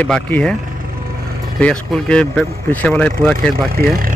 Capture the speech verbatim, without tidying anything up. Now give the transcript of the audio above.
बाकी है। तो ये स्कूल के पीछे वाला पूरा खेत बाकी है।